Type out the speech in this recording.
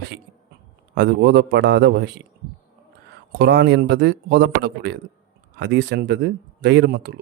அது ஓதப்படாத வஹி. குர்ஆன் என்பது ஓதப்படக்கூடியது, ஹதீஸ் என்பது கைர் மத்லூ.